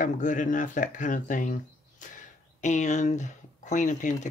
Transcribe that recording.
I'm good enough, that kind of thing. And Queen of Pentacles.